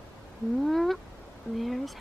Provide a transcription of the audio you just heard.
There's